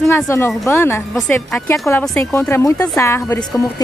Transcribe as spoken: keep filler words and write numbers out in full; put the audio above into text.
Na zona urbana, você, aqui e acolá você encontra muitas árvores, como tem.